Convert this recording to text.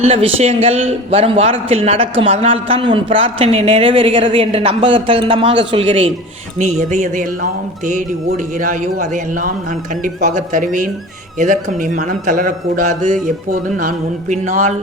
நல்ல விஷயங்கள் வரும் வாரத்தில் நடக்கும். அதனால் தான் உன் பிரார்த்தனை நிறைவேறுகிறது என்று நம்பகத்தகுந்தமாக சொல்கிறேன். நீ எதை எதையெல்லாம் தேடி ஓடுகிறாயோ அதையெல்லாம் நான் கண்டிப்பாக தருவேன். எதற்கும் நீ மனம் தளரக்கூடாது. எப்போதும் நான் உன் பின்னால்.